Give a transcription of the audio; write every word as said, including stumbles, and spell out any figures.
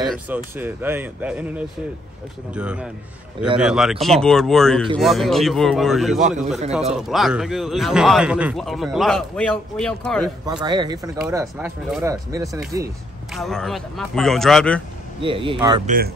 So shit, that ain't that internet shit. That shit don't Yeah. mean nothing. There be a lot of Come on. keyboard warriors, man. Keep walking. Keyboard warriors. Keep walking. We finna go. Come to the block, nigga. We live on, this, on the block. Where your where your car? We park right here. He finna go with us. Smash finna go with us. Meet us in the G's. All right. We gonna drive there? Yeah, yeah, yeah. All right, bet.